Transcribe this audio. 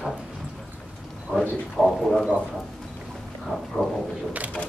ครับ ขอพวกเราครับ ครับครบองค์ประชุมครับ